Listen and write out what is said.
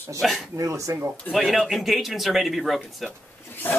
And she's newly single. Well, you know, engagements are made to be broken, so.